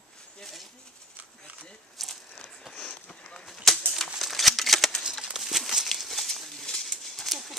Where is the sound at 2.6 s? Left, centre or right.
Centre.